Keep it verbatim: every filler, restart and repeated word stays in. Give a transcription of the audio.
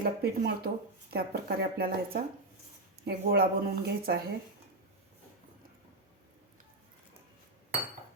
पीठ मळतो त्या प्रकारे आपल्याला ह्याचा एक गोळा बनवून घ्यायचा आहे.